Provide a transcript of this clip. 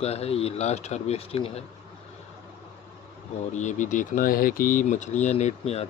है। ये last harvesting है और ये भी देखना है कि मछलियाँ नेट में आती।